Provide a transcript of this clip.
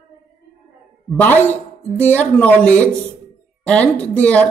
By their knowledge and their